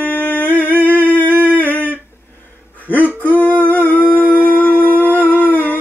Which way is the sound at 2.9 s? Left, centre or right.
Left.